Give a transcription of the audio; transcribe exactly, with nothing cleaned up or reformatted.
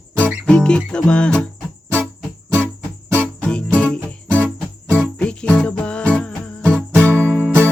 Piki ka ba? Piki, piki ka ba?